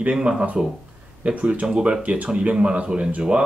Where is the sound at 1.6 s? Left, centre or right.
Right.